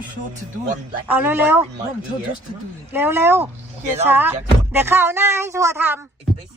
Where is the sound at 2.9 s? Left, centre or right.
Centre.